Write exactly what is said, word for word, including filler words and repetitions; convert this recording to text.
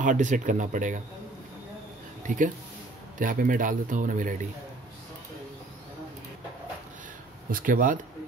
Hard reset करना पड़ेगा, ठीक है। तो यहाँ पे मैं डाल देता हूँ अपना मेल आईडी। उसके बाद।